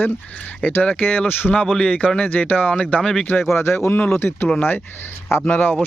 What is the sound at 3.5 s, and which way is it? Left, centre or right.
Speech, left.